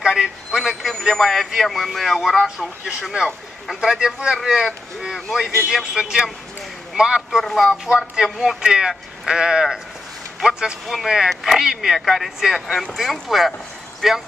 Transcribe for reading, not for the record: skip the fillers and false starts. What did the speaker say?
Care până când le mai avem în orașul Chișinău. Într-adevăr, noi vedem, suntem martori la foarte multe, pot să spun, crime care se întâmplă.